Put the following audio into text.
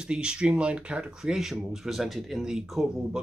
The streamlined character creation rules presented in the core rulebook.